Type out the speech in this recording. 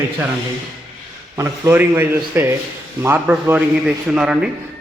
ఇచ్చారండి. మనకు flooring wise వస్తే మార్బుల్ ఫ్లోరింగ్ అయితే ఇచ్చి ఉన్నారండి.